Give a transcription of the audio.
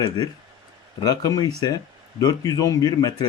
Rakımı ise 411 metre.